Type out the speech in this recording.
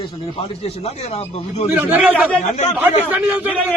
నేను పాలిటిక్స్ చేసినా, నేను ఉద్యోగం చేసినా. మీరు అన్నారు కదా సార్. పాలిటిక్స్ అన్ని తెలుసు.